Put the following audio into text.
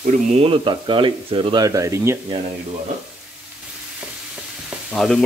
ഒരു 3 തക്കാളി ചെറുതായിട്ട് അരിഞ്ഞ് ഞാൻ ഇടുവാണ്. അതും.